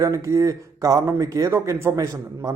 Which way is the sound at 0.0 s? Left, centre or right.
Right.